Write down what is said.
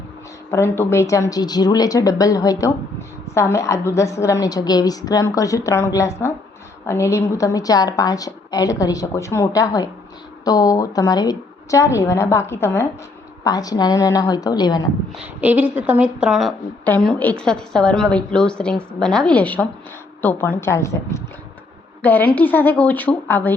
પરંતુ 2 ચમચી જીરું લેજો ડબલ હોય તો. સામે આદુ 10 ગ્રામની જગ્યાએ 20 ગ્રામ કરજો 3 ગ્લાસમાં. અને લીંબુ તમે 4-5 એડ કરી શકો છો. મોટા હોય તો તમારે 4 લેવાના, બાકી તમે 5 નાના નાના હોય તો લેવાના. એવી રીતે તમે 3 ટાઈમનું એકસાથે સવારમાં weight loss drinks બનાવી લેશો તો પણ ચાલશે. ગેરંટી સાથે કહું છું, આ વેઇટ.